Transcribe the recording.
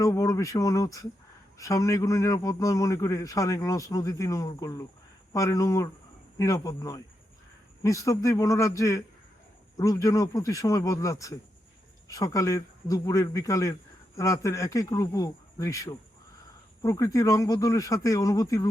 বড় বেশি মনে হচ্ছে। সামনে এগুলো নিরাপদ নয় মনে করে সানেক লঞ্চ নদীতে নোঙর করলো। পারে নোঙর নিরাপদ নয়। নিস্তব্ধ এই বনরাজ্যে রূপ যেন প্রতি সময় বদলাচ্ছে। সকালের, দুপুরের, বিকালের, রাতের এক এক রূপ দৃশ্য। প্রকৃতির রং বদলের সাথে অনুভূতির।